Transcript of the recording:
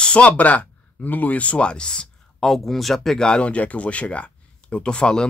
Sobra no Luis Suárez. Alguns já pegaram onde é que eu vou chegar. Eu tô falando